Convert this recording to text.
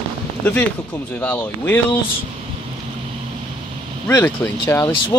The vehicle comes with alloy wheels. Really clean car this one.